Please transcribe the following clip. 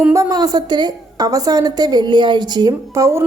കുംഭമാസത്തിലെ അവസാനത്തെ വെള്ളിയാഴ്ചയും.